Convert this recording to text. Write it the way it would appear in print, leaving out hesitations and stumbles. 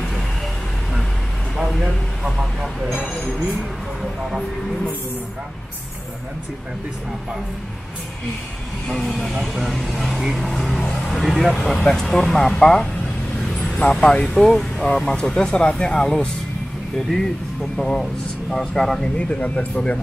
Nah, kita lihat pemakaian bahan sendiri, Toyota Rush ini menggunakan bahan sintetis Nappa. Nih, menggunakan bahan batik. Jadi dia bertekstur Nappa. Nappa itu maksudnya seratnya halus. Jadi untuk sekarang ini dengan tekstur yang